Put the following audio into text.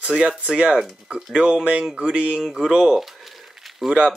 ツヤツヤ、両面グリーングロー、裏。